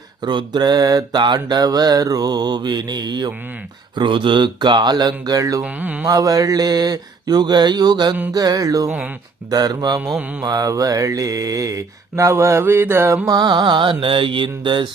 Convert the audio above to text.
ருத்ர தாண்டவ ரூபிணியும் ருது காலங்களும் அவளே, யுக யுகங்களும் தர்மமும் அவளே. நவவிதமான இந்த.